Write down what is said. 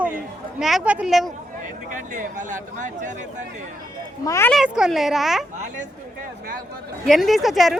మేకపోతులు లేవు. మాలేసుకోలేరా? ఎన్ని తీసుకొచ్చారు?